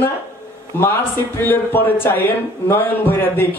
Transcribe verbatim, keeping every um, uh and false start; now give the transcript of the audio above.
না, মার্চ এপ্রিলের পরে চাইয়েন নয়ন ভৈরা দেখি।